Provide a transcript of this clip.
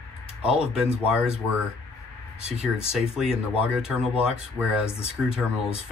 All of Ben's wires were secured safely in the Wago terminal blocks, whereas the screw terminals